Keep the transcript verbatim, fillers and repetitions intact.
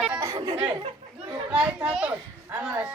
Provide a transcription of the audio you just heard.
ए, तू काय खातोस आम्हाला?